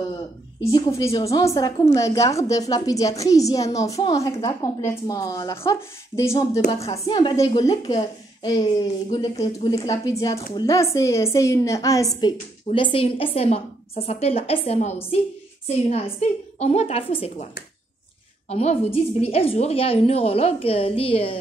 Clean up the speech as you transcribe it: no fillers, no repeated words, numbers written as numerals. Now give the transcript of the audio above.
يجيكم في les urgences, راكم garde في la pédiatrie, يجي un enfant هكذا complètement الاخر, des jambes de batracien, بعدا يقول لك تقول لك la pédiatre ولا c'est une ASP ولا c'est une SMA, ça s'appelle la SMA aussi, c'est une ASP. Au moins تعرفوا c'est quoi. Au moins vous dites بلي un jour il y a une neurologue اللي.